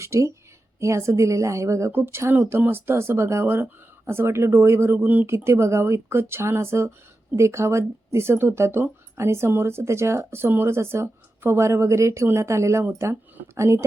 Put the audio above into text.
गोष्टी हे असं दिलेलं आहे बघा. खूप छान होतं, मस्त असं बघावं असं वाटलं, डोळे भरून किती बघावं, इतकं छान असं देखावा दिसत होता तो. आणि समोरच त्याच्या समोरच असं फवारा वगैरे ठेवण्यात आलेला होता आणि.